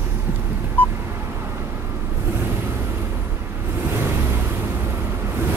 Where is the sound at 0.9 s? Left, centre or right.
Right.